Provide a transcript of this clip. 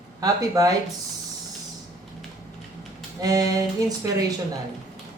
Happy vibes and inspirational.